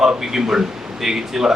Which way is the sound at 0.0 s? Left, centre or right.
Centre.